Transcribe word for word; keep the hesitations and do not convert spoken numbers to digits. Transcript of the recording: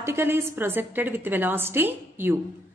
Particle is projected with velocity u.